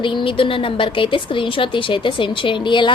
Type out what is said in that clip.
Screen మీద ఉన్న నెంబర్కి అయితే స్క్రీన్ షాట్ తీసి అయితే సెండ్ చేయండి. ఎలా